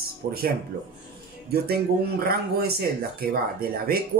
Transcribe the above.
Por ejemplo, yo tengo un rango de celdas que va de la B4.